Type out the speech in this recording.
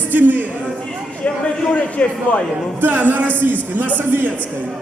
Имею. Ми дуже честь маємо. Да, на российской, на советской.